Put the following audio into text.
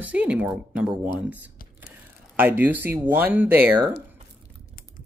See any more number ones. I do see one there.